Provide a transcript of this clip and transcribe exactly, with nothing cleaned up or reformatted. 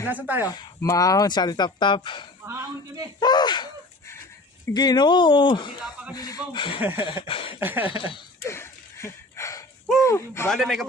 Nasaan tayo? Maahon sa Alitaptap. Maahon kami. Ah! Ginoo! Woo! Bale, may.